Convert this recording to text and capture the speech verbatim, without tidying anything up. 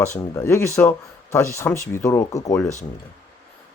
왔습니다. 여기서 다시 삼십이 도로 꺾어 올렸습니다.